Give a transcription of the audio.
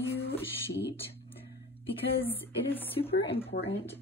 Sheet because it is super important.